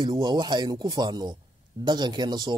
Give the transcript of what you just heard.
Waa waxa aynu ku faanno dhaqankeenna.